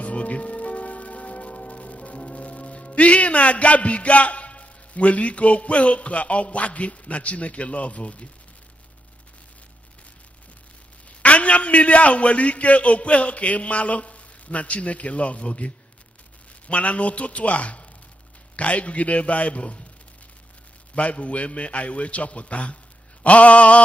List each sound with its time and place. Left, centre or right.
0.0 s church bell: left
11.1 s a man's voice: left
20.9 s a man's voice: left